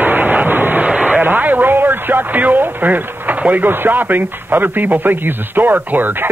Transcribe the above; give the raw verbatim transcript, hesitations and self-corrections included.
And high roller Chuck Buell, when he goes shopping, other people think he's a store clerk.